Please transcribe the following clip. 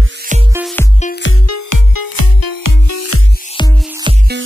(no speech)